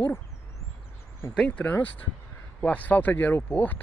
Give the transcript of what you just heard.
Não tem trânsito. O asfalto é de aeroporto.